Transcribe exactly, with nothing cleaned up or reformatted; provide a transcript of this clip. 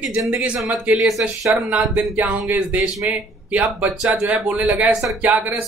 की जिंदगी से मत खेलिए। इससे शर्मनाक दिन क्या होंगे इस देश में कि अब बच्चा जो है बोलने लगा है सर क्या करें।